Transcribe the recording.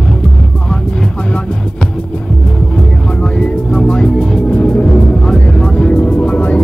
Mahani halani, halai kamai, ale manu halai.